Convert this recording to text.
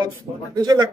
मुझे लगता।